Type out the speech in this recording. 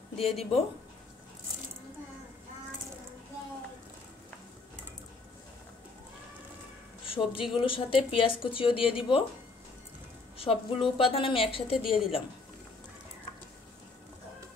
দিয়ে দিব। সবজিগুলোর সাথে পেঁয়াজ কুচিও দিয়ে দিব। সবগুলো উপাদান আমি একসাথে দিয়ে দিলাম।